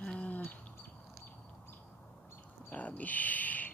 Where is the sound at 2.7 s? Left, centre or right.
Left.